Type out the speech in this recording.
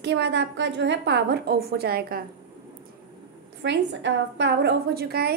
इसके बाद आपका जो है पावर ऑफ हो जाएगा। Friends, power of हो चुका है।